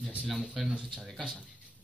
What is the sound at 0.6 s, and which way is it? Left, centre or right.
Speech, right.